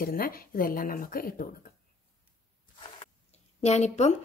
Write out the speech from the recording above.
ഇതെല്ലാം നമുക്ക് ഇട്ട് കൊടുക്കാം. ഞാനിപ്പം